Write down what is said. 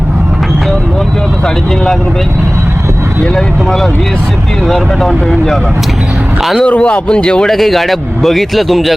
त्याच्यावर लोन जे होतं 3.5 लाख रुपये. याला बी तुम्हाला 20 ते 30 हजार रुपये डाऊन पेमेंट द्यावं लागतं. अनवर भाऊ, आपण जेवढ्या काही गाड्या बघितल्या तुमच्या.